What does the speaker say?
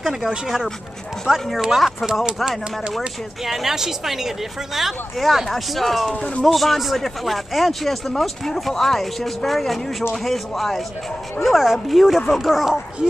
Second ago, she had her butt in your lap for the whole time, no matter where she is. Yeah, now she's finding a different lap. Yeah, now she is. She's going to move on to a different lap. And she has the most beautiful eyes. She has very unusual hazel eyes. You are a beautiful girl.